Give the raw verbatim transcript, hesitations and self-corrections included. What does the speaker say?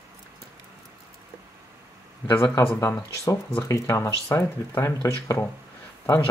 Для заказа данных часов заходите на наш сайт виптайм точка ру. Также